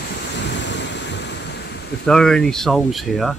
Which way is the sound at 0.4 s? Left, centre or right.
Left.